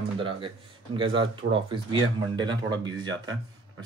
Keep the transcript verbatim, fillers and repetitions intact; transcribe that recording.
अंदर आ गए। गाइस आज थोड़ा ऑफिस भी है, मंडे ना थोड़ा बिजी जाता है।